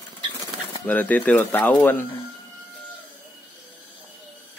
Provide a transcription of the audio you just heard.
Berarti 3 tahun.